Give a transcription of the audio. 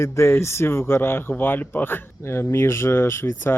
Десь в горах в Альпах між Швейцарією.